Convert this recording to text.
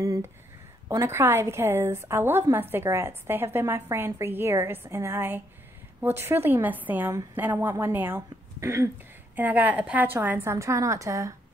And I want to cry because I love my cigarettes. They have been my friend for years, and I will truly miss them, and I want one now. And I got a patch on, so I'm trying not to.